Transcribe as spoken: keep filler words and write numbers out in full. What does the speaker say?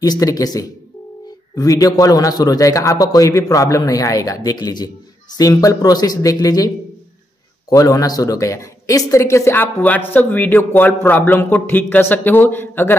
इस तरीके से वीडियो कॉल होना शुरू हो जाएगा, आपका कोई भी प्रॉब्लम नहीं आएगा। देख लीजिए, सिंपल प्रोसेस देख लीजिए, कॉल होना शुरू हो गया। इस तरीके से आप WhatsApp video call problem को ठीक कर सकते हो। अगर।